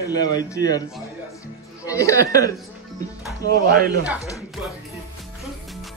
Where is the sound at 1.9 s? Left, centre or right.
Centre.